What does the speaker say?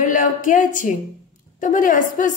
ક્યાં છે? તમારી આસપાસ.